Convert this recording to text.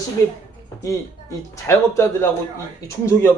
열심히 이 자영업자들하고 이 중소기업.